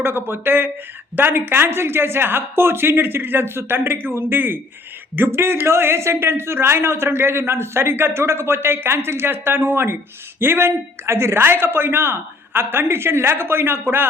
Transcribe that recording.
చూడకపోతే దాన్ని క్యాన్సిల్ చేసే హక్కు సీనియర్ సిటిజన్స్ తండ్రికి ఉంది. గిఫ్ట్ డీడ్లో ఏ సెంటెన్స్ రాయనవసరం లేదు, నన్ను సరిగ్గా చూడకపోతే క్యాన్సిల్ చేస్తాను అని. ఈవెన్ అది రాయకపోయినా, ఆ కండిషన్ లేకపోయినా కూడా.